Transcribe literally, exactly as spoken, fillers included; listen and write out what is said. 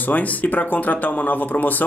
E para contratar uma nova promoção,